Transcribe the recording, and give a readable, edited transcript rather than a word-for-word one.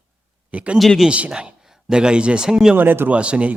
끈질긴 신앙. 내가 이제 생명 안에 들어왔으니.